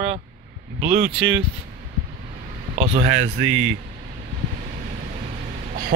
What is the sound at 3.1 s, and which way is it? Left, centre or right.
Speech, right.